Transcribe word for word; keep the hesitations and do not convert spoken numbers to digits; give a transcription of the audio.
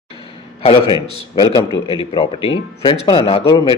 Hello friends, welcome to Eli Property. Friends, మన నాగోల్.